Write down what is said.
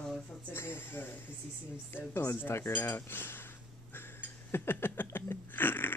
I felt so bad for her because he seems so distressed. Someone's tuckered out.